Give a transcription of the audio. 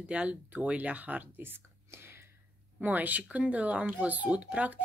De al doilea hard disk. Măi, și când am văzut, practic,